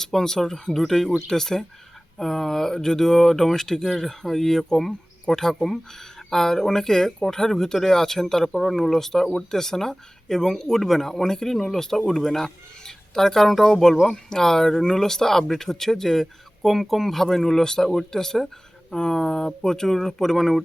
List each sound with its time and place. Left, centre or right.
0.0 s speech: centre
8.5 s speech: centre
16.6 s speech: centre